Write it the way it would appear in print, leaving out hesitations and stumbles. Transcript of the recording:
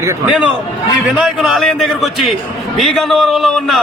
నేను ఈ వినాయకుని ఆలయం దగ్గరకు వచ్చి పి గన్నవరంలో ఉన్న